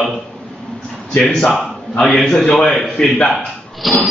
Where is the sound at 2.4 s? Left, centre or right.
Centre.